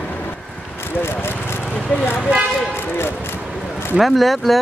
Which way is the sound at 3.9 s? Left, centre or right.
Centre.